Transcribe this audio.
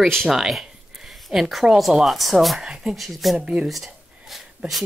Very shy and crawls a lot, so I think she's been abused. But